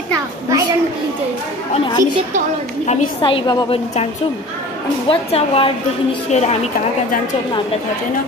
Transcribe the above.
अनि हामी साई बाबा पनि जान्छौँ। अनि बच्चा वार्डदेखि निस्केर हामी कहाँ कहाँ जान्छौँ हामीलाई थाहा छैन।